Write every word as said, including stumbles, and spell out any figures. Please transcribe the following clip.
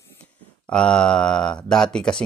Ah, dati kasi.